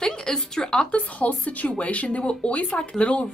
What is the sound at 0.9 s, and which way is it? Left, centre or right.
Speech, left.